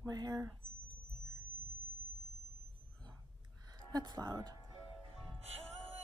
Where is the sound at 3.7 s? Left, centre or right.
Right.